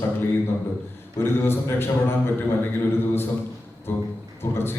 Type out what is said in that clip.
Struggle ചെയ്യുന്നുണ്ട്. ഒരു ദിവസം രക്ഷപ്പെടാൻ പറ്റും, അല്ലെങ്കിൽ ഒരു ദിവസം ഇപ്പൊ തുടർച്ച.